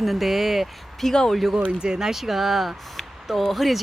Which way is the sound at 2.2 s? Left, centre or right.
Centre.